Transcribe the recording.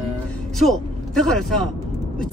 そう。だからさ、